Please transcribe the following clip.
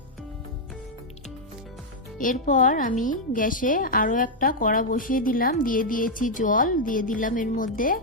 এরপর আমি গ্যাসে আরও একটা কড়া বসিয়ে দিলাম, দিয়ে দিয়েছি জল, দিয়ে দিলাম এর মধ্যে।